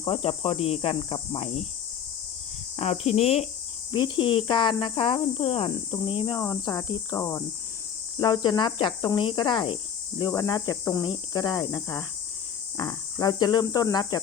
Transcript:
ก็จะพอดีกันกับไหม เอาทีนี้วิธีการนะคะเพื่อนๆ ตรงนี้แม่ออนสาธิตก่อน เราจะนับจากตรงนี้ก็ได้ หรือว่านับจากตรงนี้ก็ได้นะคะ เราจะเริ่มต้นนับจาก